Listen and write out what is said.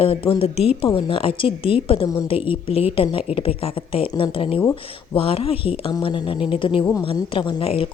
ಒಂದು ದೀಪವನ್ನು ಹಚ್ಚಿ ದೀಪದ ಮುಂದೆ ಈ ಪ್ಲೇಟನ್ನು ಇಡಬೇಕಾಗತ್ತೆ. ನಂತರ ನೀವು ವಾರಾಹಿ ಅಮ್ಮನನ್ನು ನೆನೆದು ನೀವು ಮಂತ್ರವನ್ನು.